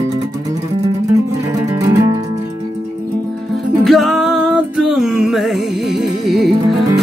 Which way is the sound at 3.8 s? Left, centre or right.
Centre.